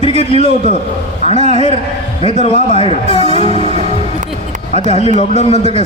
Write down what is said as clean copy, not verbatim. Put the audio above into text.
पत्रिकेत लिहिलं होतं, आणा आहेर नाहीतर वा बाहेर. आता हल्ली लॉकडाऊन नंतर काय.